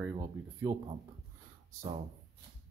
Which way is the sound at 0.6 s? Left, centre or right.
Centre.